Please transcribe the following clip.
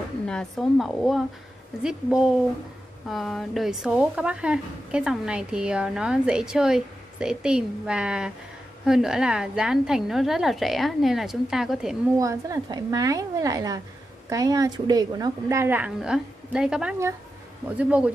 Là số mẫu Zippo đời số các bác ha. Cái dòng này thì nó dễ chơi, dễ tìm và hơn nữa là giá thành nó rất là rẻ nên là chúng ta có thể mua rất là thoải mái, với lại là cái chủ đề của nó cũng đa dạng nữa. Đây các bác nhé, mẫu Zippo của.